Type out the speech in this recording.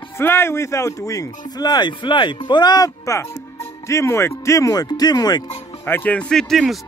Fly without wing. Fly, fly. Proper. Teamwork, teamwork, teamwork. I can see team.